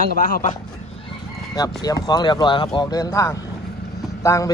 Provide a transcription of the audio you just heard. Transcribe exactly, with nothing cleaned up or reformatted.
งกับบ้านเขาปะ ครับเตรียมของเรียบร้อยครับออกเดินทาง ต่างไป